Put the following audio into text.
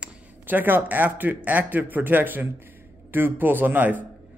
Check out Active Protection. Dude pulls a knife.